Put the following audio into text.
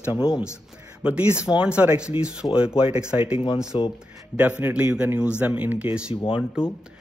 ROMs. But these fonts are actually quite exciting ones, so definitely you can use them in case you want to.